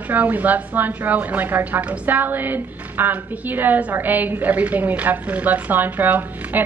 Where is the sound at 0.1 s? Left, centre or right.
Right.